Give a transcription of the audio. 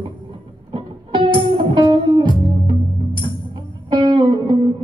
(no speech)